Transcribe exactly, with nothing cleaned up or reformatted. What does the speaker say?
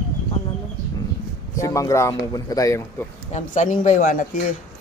ꯁꯤ ꯃꯪꯒ꯭ꯔꯥ ꯑꯃꯨꯕꯅꯤ ꯀꯗꯥꯏ ꯌꯦꯡꯉꯣ ꯇꯣ। ꯌꯥꯝ ꯆꯥꯅꯤꯡꯕꯩ ꯋꯥ ꯅꯠꯇꯦ।